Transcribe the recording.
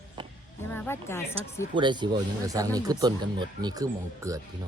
แต่ว่าวาจาศักดิ์สิทธิ์ ผู้ใดสิเว้าหยังก็สร้างนี่คือต้นกำหนดนี่คือหมองเกิดพี่น้อง